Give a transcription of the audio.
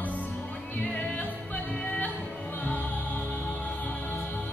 Не сплела.